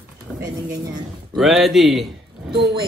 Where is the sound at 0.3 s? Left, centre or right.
Centre.